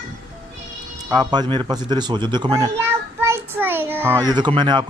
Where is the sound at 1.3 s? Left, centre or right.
Centre.